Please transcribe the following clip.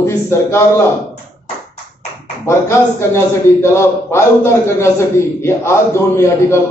मोदी सरकारला बरखास्त करण्यासाठी, त्याला पायउतार करण्यासाठी हे आज घेऊन मी या ठिकाणी.